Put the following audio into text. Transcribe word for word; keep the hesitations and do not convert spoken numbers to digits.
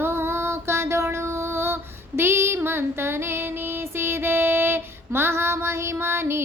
ಲೋಕದೊಳು ಧೀಮಂತನೆನಿಸಿದೆ ಮಹಾಮಹಿಮ.